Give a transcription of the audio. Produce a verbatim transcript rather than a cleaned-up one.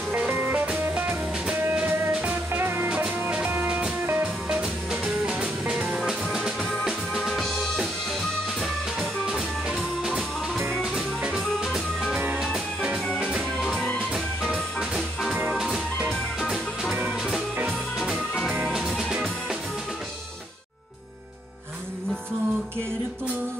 Unforgettable.